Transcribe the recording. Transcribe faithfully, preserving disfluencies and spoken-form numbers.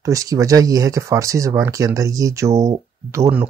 तो इसकी वजह यह है कि फ़ारसी ज़बान के अंदर ये जो दो।